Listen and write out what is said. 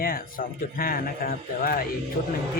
2.5 นะครับ แต่ว่าอีกชุดหนึ่งที่